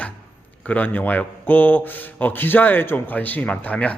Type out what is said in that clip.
그런 영화였고, 기자에 좀 관심이 많다면.